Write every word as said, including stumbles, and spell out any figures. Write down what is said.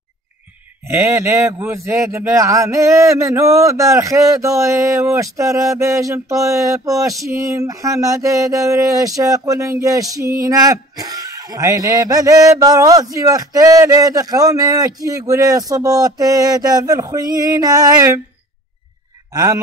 هلی گوزید به عمه منو برخی دای وشتر بیجم طای پاشیم حمد دوریش قلنگشینه. عیلی بله برازی وقتی لید قومی وکی گل صباتی دفل خوینه.